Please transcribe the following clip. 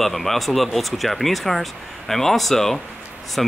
Love them. I also love old school Japanese cars. I'm also some